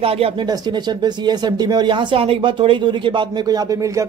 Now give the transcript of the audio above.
आगे अपने डेस्टिनेशन पे CSMT में। और यहाँ से आने के बाद थोड़ी दूरी के बाद मेरे को यहाँ पे मिल गया।